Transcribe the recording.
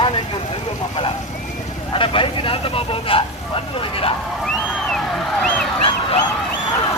செல்வம் அம்பலம். அட பைக்கு நாத்தமா போங்க, வந்து வைக்கிறா.